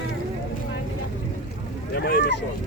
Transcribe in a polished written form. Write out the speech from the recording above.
Я маю мішок.